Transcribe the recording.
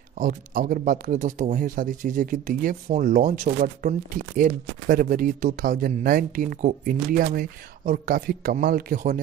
और अगर बात करें दोस्तों वही सारी चीज़ें की, तो ये फ़ोन लॉन्च होगा 28 फरवरी 2019 को इंडिया में और काफ़ी कमाल के होने।